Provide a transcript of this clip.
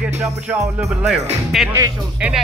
Catch up with y'all a little bit later. And